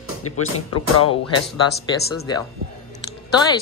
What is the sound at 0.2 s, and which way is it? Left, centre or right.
Speech, left.